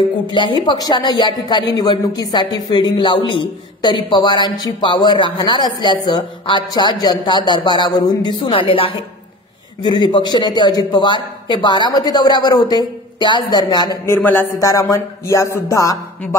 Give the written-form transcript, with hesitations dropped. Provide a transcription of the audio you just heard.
कुठल्याही पक्षानं या ठिकाणी निवडणुकीसाठी फिल्डिंग लावली तरी पवारांची पावर राहणार असल्याचं आजच्या जनता दरबारावरून दिसून आलेलं आहे. विरोधी पक्षनेते अजित पवार हे बारामती दौऱ्यावर होते. त्याच दरम्यान निर्मला सीतारामन या सुद्धा.